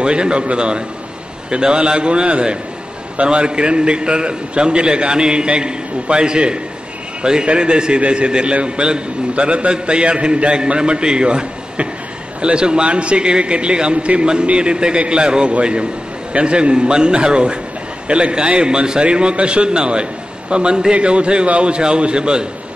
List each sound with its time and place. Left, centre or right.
0.0 s a man's voice: right
9.3 s a man's voice: right